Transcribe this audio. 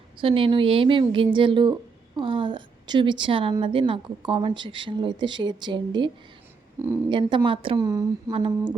So నేను ఏమేమి గింజలు చూపించానన్నది నాకు కామెంట్ సెక్షన్లో అయితే షేర్ చేయండి. ఎంత మాత్రం మనం.